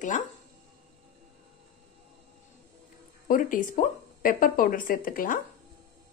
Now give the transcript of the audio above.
1 teaspoon pepper powder சேர்த்துக்கலாம்.